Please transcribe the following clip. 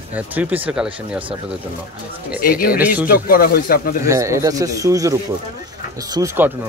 Three পিসের collection নিয়ে আসছে আপনাদের জন্য। এগুলো রিস্টক করা হয়েছে আপনাদের। হ্যাঁ, এটা হচ্ছে সুইজের উপর, সুইজ কটনের।